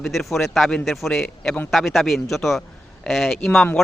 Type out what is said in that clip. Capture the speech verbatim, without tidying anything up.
সাহাবীদের পরে, তাবিনদের পরে এবং তাবি তাবিন যত ইমামগণ।